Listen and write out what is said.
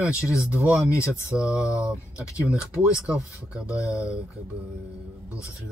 Через 2 месяца активных поисков, когда я как бы был сосредоточен